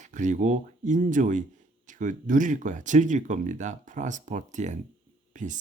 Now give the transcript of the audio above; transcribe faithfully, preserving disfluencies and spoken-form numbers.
그리고 enjoy, 그 누릴 거야, 즐길 겁니다. Prosperity and peace.